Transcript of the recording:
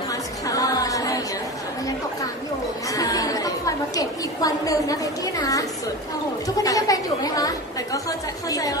มาสคาร่าอะไรอย่างเงี้ยค่ะ มันยังตกค้างอยู่นะ ใช่ ก็ต้องคอยมาเก็บอีกวันหนึ่งนะเบกกี้นะ สุด โอ้โหทุกวันนี้ยังเป็นอยู่ไหมคะ แต่ก็เข้าใจเข้าใจ